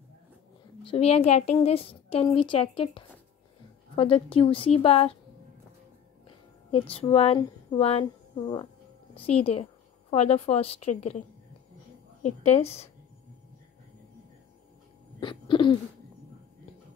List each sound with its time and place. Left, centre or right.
0.8 s speech: left
6.7 s speech: left
15.1 s a sound: centre